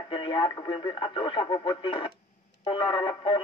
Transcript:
Lihat kuping acu sapu puting unor lepon.